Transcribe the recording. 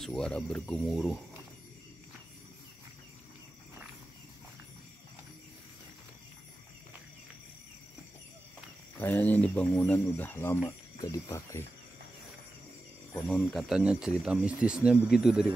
Suara bergemuruh. Kayaknya ini bangunan udah lama gak dipakai. Konon katanya cerita mistisnya begitu dari.